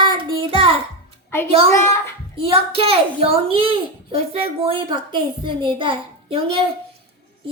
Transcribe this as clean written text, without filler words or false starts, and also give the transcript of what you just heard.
합니다. 알겠어? 0, 이렇게 0이 열쇠고리 밖에 있습니다. 0의.